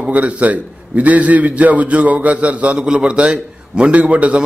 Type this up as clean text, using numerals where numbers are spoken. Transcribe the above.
ఉపకరిస్తాయి. విదేశీ విద్యా ఉద్యోగ అవకాశాలు సానుకూలపడతాయి. మొండికి పడ్డ.